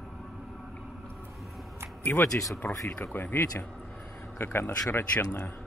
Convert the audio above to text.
И вот здесь вот профиль какой, видите? Какая она широченная.